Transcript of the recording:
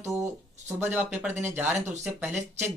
तो सुबह जब आप पेपर देने जा रहे हैं तो उससे पहले चेक।